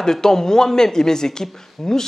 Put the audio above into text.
De temps, moi-même et mes équipes, nous